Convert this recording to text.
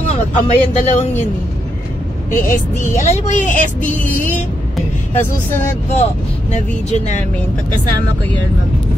Mag-amay ang dalawang yun eh. ASDE. Alam niyo po yung SDE? Sa susunod po na video namin, pagkasama ko yun,